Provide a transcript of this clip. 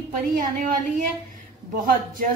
परी आने वाली है बहुत जल्द।